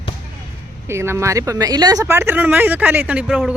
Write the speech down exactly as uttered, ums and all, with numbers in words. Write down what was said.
ಈಗ ನಮ್ಮ ಮಾರಿಪ್ಪ ಇಲ್ಲ ಸ್ವಲ್ಪ ಆಡ್ತೀರ ನೋಡಮ್ಮ, ಇದು ಖಾಲಿ ಐತೆ ನೋಡಿ ಇಬ್ಬರು ಹುಡುಗರು.